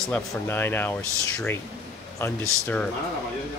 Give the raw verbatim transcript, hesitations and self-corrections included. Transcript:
Slept for nine hours straight, undisturbed.